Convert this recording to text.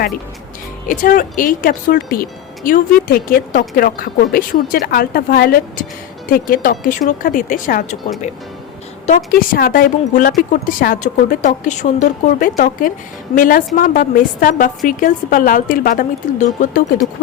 এছাড়াও এই ক্যাপসুলটি ইউভি থেকে ত্বককে রক্ষা করবে, সূর্যের আল্ট্রাভায়োলেট থেকে ত্বককে সুরক্ষা দিতে সাহায্য করবে, ত্বককে সাদা এবং গোলাপি করতে সাহায্য করবে, ত্বককে সুন্দর করবে, ত্বকের মেলাজমা বা মেস্তা বা ফ্রিকেলস বা লাল তিল বাদামি তিল দূর করতেও কিন্তু খুব।